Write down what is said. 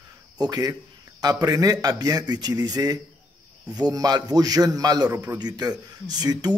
Ok. Apprenez à bien utiliser vos jeunes mâles reproducteurs, surtout.